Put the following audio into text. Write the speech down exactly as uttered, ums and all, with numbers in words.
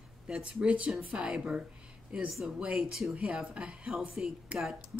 that's rich in fiber is the way to have a healthy gut.